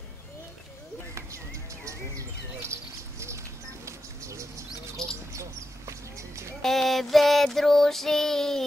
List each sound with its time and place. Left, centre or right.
2.7 s bird: right
5.3 s a sound: right
6.6 s child singing: centre